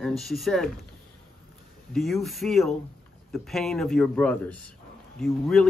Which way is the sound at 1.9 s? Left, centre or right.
Centre.